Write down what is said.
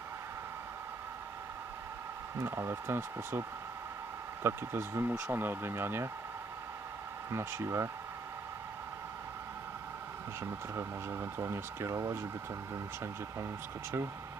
No ale w ten sposób takie to jest wymuszone odymianie na siłę. Możemy trochę może ewentualnie skierować, żeby ten dym wszędzie tam skoczył.